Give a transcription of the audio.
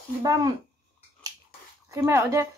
Indiba kema ode.